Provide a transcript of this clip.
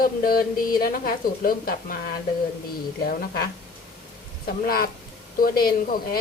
มเดินดีแล้วนะคะ สูตรเริ่มกลับมาเดินดีอีกแล้วนะคะ สำหรับตัวเด่นของแอ